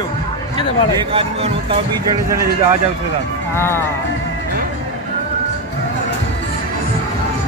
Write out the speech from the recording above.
एक आदमी और होता भी जड़े जड़े आ जाओ उसके साथ। हाँ।